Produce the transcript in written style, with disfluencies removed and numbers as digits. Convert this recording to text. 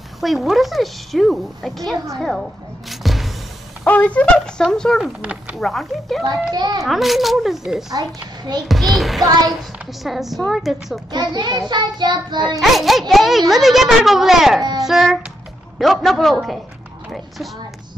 Wait, what does it shoot? I can't tell. Oh, is it like some sort of rocket down there? I don't even know what is this. I think guys. It's not like it's a poo-poo head. Hey, hey, hey, let me get back over there, sir. Nope, nope, nope, okay. Right, just.